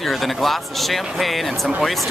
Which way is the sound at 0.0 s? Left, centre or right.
Centre.